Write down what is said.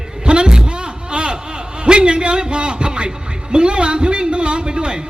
เท่านั้นไม่พอ เออ วิ่งอย่างเดียวไม่พอ ทำไม มึงระหว่างที่วิ่งต้องร้องไปด้วย